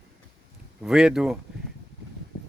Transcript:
Виду.